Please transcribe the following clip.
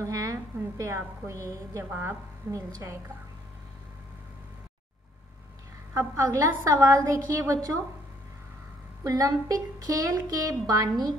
हैं उन पे आपको ये जवाब मिल जाएगा। अब अगला सवाल देखिए बच्चों, ओलंपिक खेल के बानी।